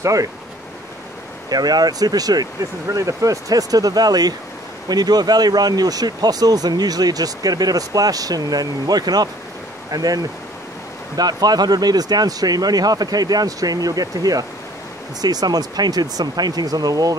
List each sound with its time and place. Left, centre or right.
0.0 s speech: right
1.5 s speech: right
2.6 s speech: right